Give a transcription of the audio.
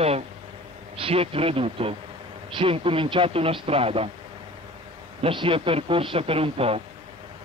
Si è creduto, si è incominciata una strada, la si è percorsa per un po'.